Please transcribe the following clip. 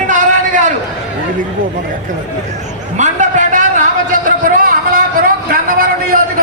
నారాయణ గారు, మండపేట, రామచంద్రపురం, అమలాపురం, గన్నవరం నియోజకవర్గం.